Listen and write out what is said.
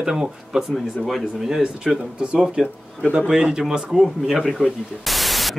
Поэтому, пацаны, не забывайте за меня, если что, там в тусовке, когда поедете в Москву, меня прихватите.